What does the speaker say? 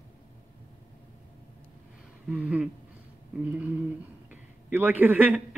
You like it?